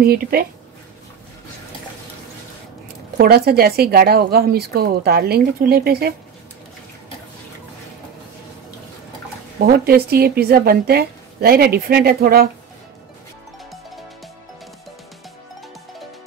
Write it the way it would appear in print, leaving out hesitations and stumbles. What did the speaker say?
Heat पे। थोड़ा सा जैसे ही गाढ़ा होगा हम इसको उतार लेंगे चूल्हे पे से। बहुत टेस्टी ये पिज़्ज़ा बनता है, ज़ाहिर है डिफरेंट है थोड़ा।